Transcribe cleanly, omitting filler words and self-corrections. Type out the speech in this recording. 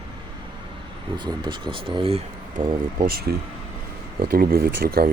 No co, Beszka stoi, panowie poszli. Ja tu lubię wieczorkami.